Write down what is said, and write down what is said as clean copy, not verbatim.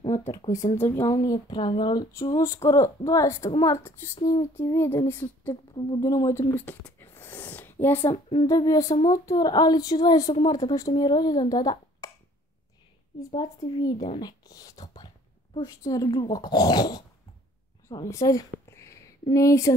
Motor koji sam dobio, ali nije pravi, ali ću uskoro 20. marta ću snimiti video, nisam tek probudio, nemojte misliti. Dobio sam motor, ali ću 20. marta, pa što mi je rođendan tada, izbaciti video neki dobar. Pušite na nargilu ovako. Sad nisam.